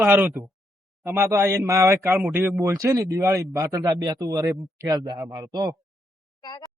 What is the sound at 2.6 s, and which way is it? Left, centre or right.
Speech, right.